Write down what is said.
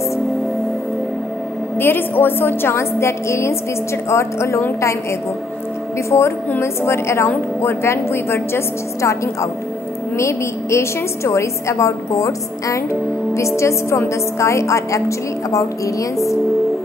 There is also a chance that aliens visited Earth a long time ago, before humans were around or when we were just starting out. Maybe ancient stories about gods and visitors from the sky are actually about aliens.